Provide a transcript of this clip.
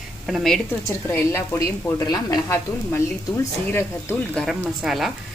இப்போ நம்ம எடுத்து வச்சிருக்கிற எல்லா பொடியும் போட்டுடலாம். மிளகாத்தூள், மல்லித்தூள், சீரகத்தூள், கரம் மசாலா.